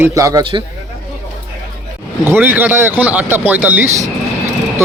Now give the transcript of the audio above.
Plug আছে। ঘড়ির কাঁটায় এখন 8:45। তো।